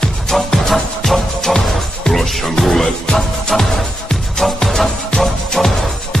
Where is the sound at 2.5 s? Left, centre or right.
Centre.